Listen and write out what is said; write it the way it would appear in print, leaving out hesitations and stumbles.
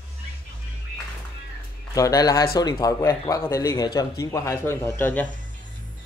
Rồi đây là hai số điện thoại của em, các bác có thể liên hệ cho em Chiến qua hai số điện thoại trên nha.